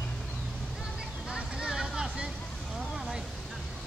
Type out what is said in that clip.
Ahí atrás, eh. Agarrala ahí.